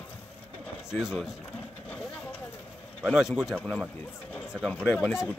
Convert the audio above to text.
Seizvozvi vane vachingoti hakuna magetsi, saka mvura haikwanisi.